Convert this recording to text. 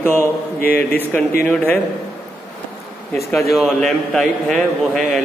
तो ये डिसकंटिन्यूड है। इसका जो लैंप टाइप है वो है।